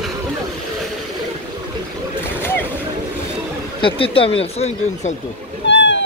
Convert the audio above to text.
Tita, mira, saben que un salto.